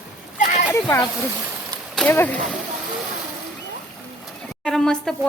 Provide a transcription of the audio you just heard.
अरे बापरे, हे बघ, मस्त.